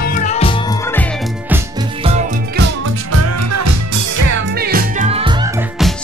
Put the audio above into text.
Hold on a minute before we go much further. Give me a dime.